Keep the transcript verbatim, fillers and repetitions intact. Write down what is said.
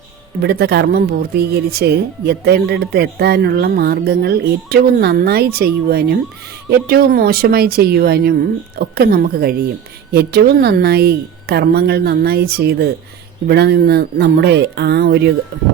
ഇവിടുത്തെ കർമ്മം പൂർത്തീകരിച്ച് എത്തേണ്ടടുത്ത് എത്താനുള്ള മാർഗങ്ങൾ ഏറ്റവും നന്നായി ചെയ്യുവാനും ഏറ്റവും മോശമായി ചെയ്യുവാനും ഒക്കെ നമുക്ക് കഴിയും. ഏറ്റവും നന്നായി കർമ്മങ്ങൾ നന്നായി ചെയ്ത് ഇവിടെ നിന്ന് നമ്മുടെ ആ ഒരു.